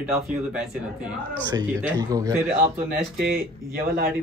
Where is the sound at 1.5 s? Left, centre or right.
Centre.